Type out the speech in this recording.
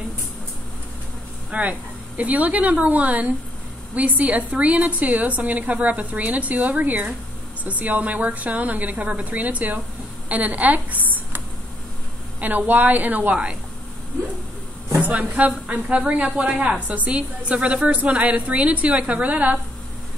All right. If you look at number 1, we see a 3 and a 2, so I'm going to cover up a 3 and a 2 over here. So see all my work shown? I'm going to cover up a 3 and a 2, and an X, and a Y, and a Y. So I'm covering up what I have. So see? So for the first one, I had a 3 and a 2. I cover that up.